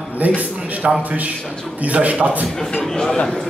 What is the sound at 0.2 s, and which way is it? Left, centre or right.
Speech, right.